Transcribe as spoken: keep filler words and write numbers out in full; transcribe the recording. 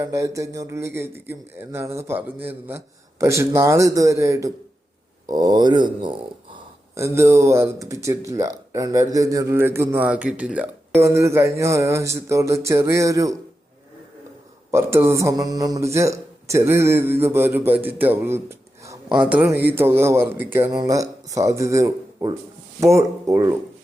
രണ്ടായിരത്തി അഞ്ഞൂറിലേക്ക് എത്തിക്കും എന്നാണ് പറഞ്ഞിരുന്നത്. പക്ഷെ നാളെ ഇതുവരെയായിട്ടും ഓരോന്നും ഇത് വർദ്ധിപ്പിച്ചിട്ടില്ല, രണ്ടായിരത്തി അഞ്ഞൂറിലേക്കൊന്നും ആക്കിയിട്ടില്ല. വന്നിട്ട് കഴിഞ്ഞ വർഷത്തോടെ ചെറിയൊരു വർധന സംബന്ധിച്ച് ചെറിയ രീതിയിൽ ഒരു ബജറ്റ് അവതരിപ്പിച്ച് മാത്രം ഈ തുക വർദ്ധിക്കാനുള്ള സാധ്യത ഇപ്പോൾ ഉള്ളൂ.